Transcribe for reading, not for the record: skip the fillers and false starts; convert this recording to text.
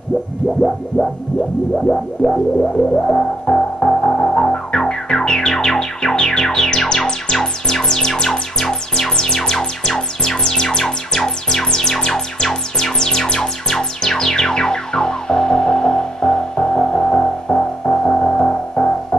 (no speech)